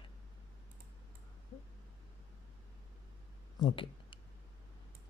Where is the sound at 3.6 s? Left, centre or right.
Centre.